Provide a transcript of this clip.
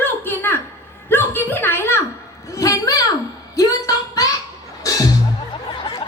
ลูกกินน่ะ ลูกกินที่ไหนล่ะ เห็นไหมล่ะ ยืนตรงเป๊ะ